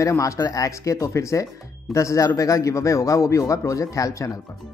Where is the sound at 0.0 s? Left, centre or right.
Left.